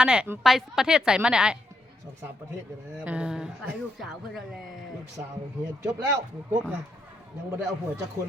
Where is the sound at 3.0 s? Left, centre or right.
Centre.